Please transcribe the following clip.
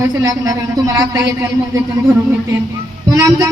पैसे लागणार आहे, तुम्हाला आता येते, मग देते, भरून येते, पण आमचं.